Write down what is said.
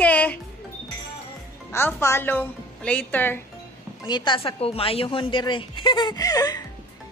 Okay. I'll follow later. Mangita sa ko maayuhon dire.